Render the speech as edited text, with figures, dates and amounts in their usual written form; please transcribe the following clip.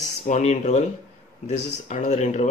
One interval, this is another interval.